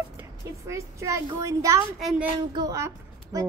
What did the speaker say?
You first try going down and then go up. But